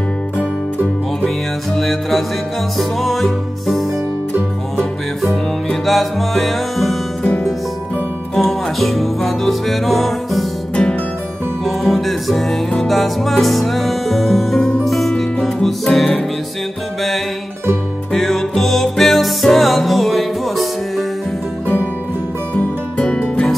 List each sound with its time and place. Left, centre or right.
1.8 s music: centre
5.3 s music: centre
8.4 s music: centre
11.6 s music: centre
18.1 s music: centre
22.5 s music: left